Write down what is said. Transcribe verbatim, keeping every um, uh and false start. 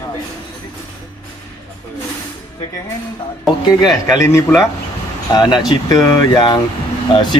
Second hand tak. Okey guys, kali ni pula uh, nak cerita yang uh, si